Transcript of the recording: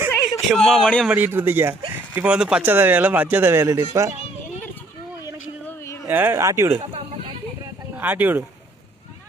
எம்மா மணியம் பண்ணிட்டு இருந்தீங்க. இப்போ வந்து பச்சதை வேலை மச்சதை வேலை. இப்போ ஆட்டி விடு, ஆட்டி விடு.